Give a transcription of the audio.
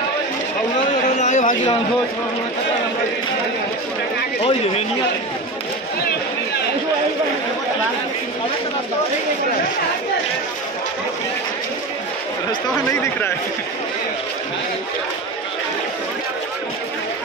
रास्ता नहीं दिख रहा है।